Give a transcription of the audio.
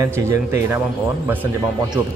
ជាយើងទេណាបងប្អូនបើសិនជាបងប្អូនជួប។